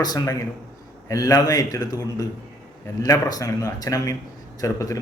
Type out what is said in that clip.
പ്രശ്നം ഉണ്ടെങ്കിലും എല്ലാതും ഏറ്റെടുത്തുകൊണ്ട് എല്ലാ പ്രശ്നങ്ങളിൽ നിന്നും അച്ഛനമ്മയും ചെറുപ്പത്തിൽ.